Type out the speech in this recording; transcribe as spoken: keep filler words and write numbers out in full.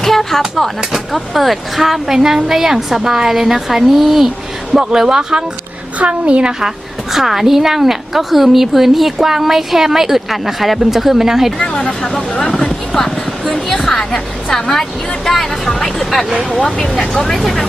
แค่พับเบาะนะคะ ก็เปิดข้ามไปนั่งได้อย่างสบายเลยนะคะ นี่บอกเลยว่าข้างข้างนี้นะคะ ขาที่นั่งเนี่ยก็คือมีพื้นที่กว้างไม่แคบไม่อึดอัดนะคะเดี๋ยวปิมจะขึ้นไปนั่งให้นั่งแล้วนะคะ บอกเลยว่าพื้นที่กว่าพื้นที่ขาเนี่ยสามารถยืดได้นะคะ ไม่อึดอัดเลยเพราะว่าปิมเนี่ยก็ไม่ใช่เป็น